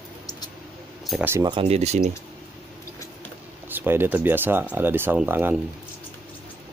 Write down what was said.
Saya kasih makan dia di sini supaya dia terbiasa ada di sarung tangan.